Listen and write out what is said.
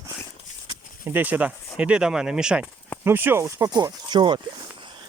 Іди сюди, іди до мене, мішень. Ну все, успокойся. Чого ти?